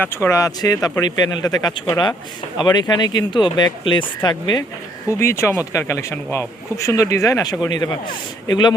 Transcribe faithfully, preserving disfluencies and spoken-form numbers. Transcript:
কাজ করা আছে, তারপরে এই প্যানেলটাতে কাজ করা, আবার এখানে কিন্তু ব্যাক প্লেস থাকবে। খুবই চমৎকার কালেকশন, ওয়াও, খুব সুন্দর ডিজাইন, আশা করি নিতে পারবেন এগুলো।